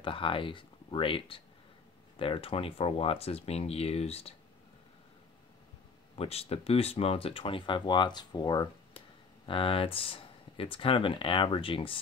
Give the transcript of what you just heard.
The high rate there, 24 watts is being used, which the boost mode's at 25 watts for. It's kind of an averaging.